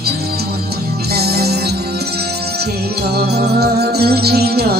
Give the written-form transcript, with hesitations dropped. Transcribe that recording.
Chỉ có.